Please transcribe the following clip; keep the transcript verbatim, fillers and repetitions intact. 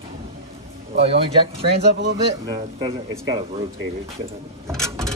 Oh, you want me to jack the trans up a little bit? No, it doesn't. It's got to rotate. It doesn't.